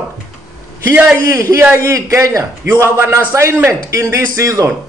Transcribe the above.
Hear ye, hear ye, Kenya. You have an assignment in this season.